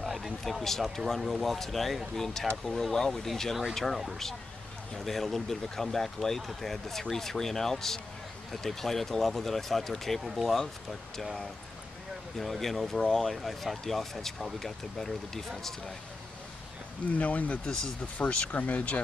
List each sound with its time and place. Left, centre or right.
0.0 s speech: centre
12.4 s speech: centre
17.1 s speech: left